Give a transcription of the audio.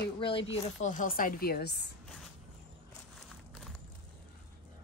Really beautiful hillside views.